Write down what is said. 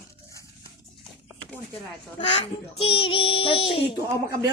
อ้วนจะหลายตัว มาจีดี แล้วสี่ตั๋วออกมากำเดียว